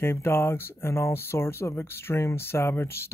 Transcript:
Cave dogs, and all sorts of extreme savage.